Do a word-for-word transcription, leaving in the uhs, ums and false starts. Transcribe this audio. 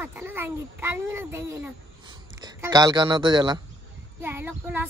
होता ना सांगित, काल मी नव्हतं गेलो. काल का नव्हतं त्याला? यायला क्लास.